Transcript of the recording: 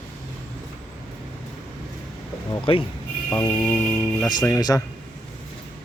Okay, pang last na yung isa.